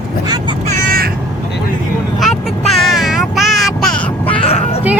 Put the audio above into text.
ঠিক।